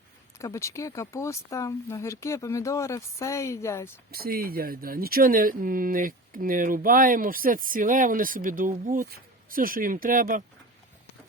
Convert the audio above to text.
Кабачки, капуста, огірки, помідори, все їдять. Всі їдять, да. Нічого не рубаємо, все ціле, вони собі довбуть, все, що їм треба.